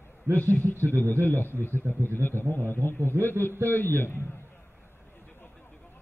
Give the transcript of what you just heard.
Le suffixe demoiselle lorsqu'il s'est imposé notamment dans la grande course d'Auteuil.